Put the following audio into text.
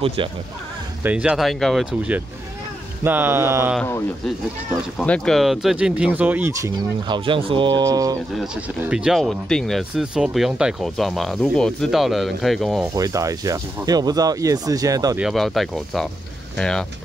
不讲了，等一下他应该会出现。那个最近听说疫情好像说比较稳定了，是说不用戴口罩吗？如果知道的人可以跟我回答一下，因为我不知道夜市现在到底要不要戴口罩。哎呀。